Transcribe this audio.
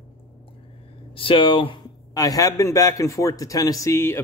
So I have been back and forth to Tennessee a